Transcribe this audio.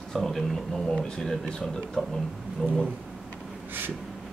Some of them no more. You see that this one, the top one, no more shit.